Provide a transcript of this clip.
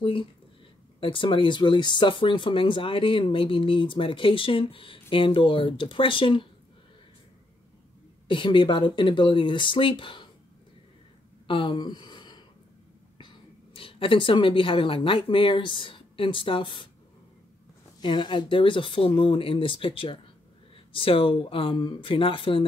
Like somebody is really suffering from anxiety and maybe needs medication and or depression. It can be about an inability to sleep. I think some may be having like nightmares and stuff. And there is a full moon in this picture. So if you're not feeling